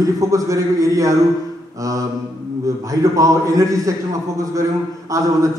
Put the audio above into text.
Focus गरेको एरियाहरू hydro power energy सेक्टरमा फोकस गऱ्यौँ। आजभन्दा।